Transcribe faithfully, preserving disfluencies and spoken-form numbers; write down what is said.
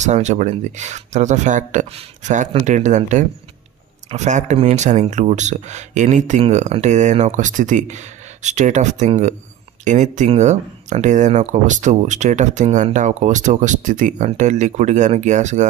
ప్రస్తావించబడింది. తర్వాత fact. Fact అంటే ఏంటిదంటే, fact means and includes anything అంటే ఏదైనా ఒక స్థితి, state of thing. Anything అంటే ఏదైనా ఒక వస్తువు, state of thing అంటే ఆ ఒక వస్తువు ఒక స్థితి, అంటే లిక్విడ్ కానీ గ్యాస్ కానీ.